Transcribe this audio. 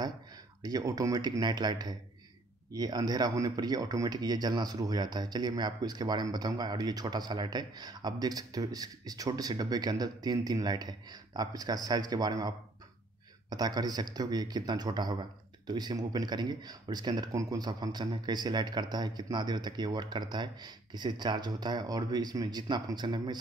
ये automatic night light है। ये अंधेरा होने पर ये ऑटोमेटिक ये जलना शुरू हो जाता है। चलिए मैं आपको इसके बारे में बताऊंगा। और ये छोटा सा लाइट है, आप देख सकते हो इस छोटे से डब्बे के अंदर तीन तीन लाइट है। आप इसका साइज़ के बारे में आप पता कर ही सकते हो कि ये कितना छोटा होगा। तो इसे हम ओपन करेंगे और इसके अंदर कौन कौन सा फंक्शन है, कैसे लाइट करता है, कितना देर तक ये वर्क करता है, कैसे चार्ज होता है और भी इसमें जितना फंक्शन है मैं।